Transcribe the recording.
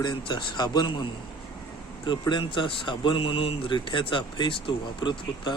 कपड्यांचा साबण म्हणून रिठ्याचा फेस तो वापरत होता.